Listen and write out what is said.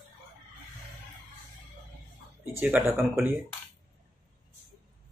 पीछे का ढक्कन खोलिए।